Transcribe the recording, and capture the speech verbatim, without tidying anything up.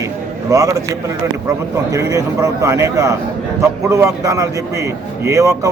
లోగడ చెప్పినటువంటి ప్రభుత్వం తెలుగుదేశం ప్రభుత్వం అనేక తప్పుడు వాగ్దానాలు చెప్పి ఏ ఒక్క.